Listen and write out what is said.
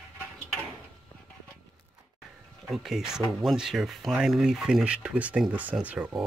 Okay, so once you're finally finished twisting the sensor